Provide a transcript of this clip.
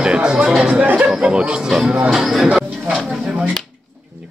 Что получится.